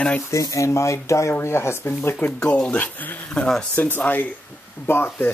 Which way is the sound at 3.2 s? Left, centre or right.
Left.